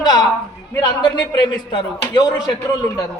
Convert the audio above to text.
మీరు అందరినీ ప్రేమిస్తారు, ఎవరు శత్రువులు ఉండరు.